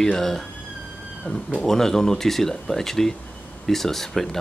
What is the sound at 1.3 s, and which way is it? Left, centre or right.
Speech, left.